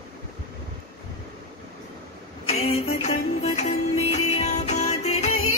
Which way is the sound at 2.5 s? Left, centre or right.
Left.